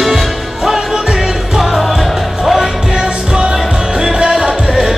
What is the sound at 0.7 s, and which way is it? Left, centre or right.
Music, right.